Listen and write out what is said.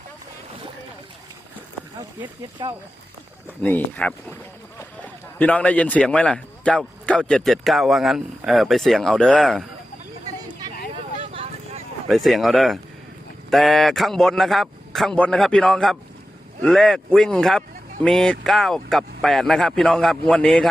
9779 นี่ครับ พี่น้องได้ยินเสียงไหมล่ะ เจ้า9779ว่างั้น เออไปเสี่ยงเอาเด้อ ไปเสี่ยงเอาเด้อ แต่ข้างบนนะครับ ข้างบนนะครับ พี่น้องครับ เลขวิ่งครับ มี9กับ8นะครับ พี่น้องครับงวดนี้ครับ